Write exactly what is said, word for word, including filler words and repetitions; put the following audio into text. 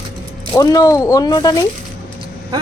অন্য অন্যটা নেই?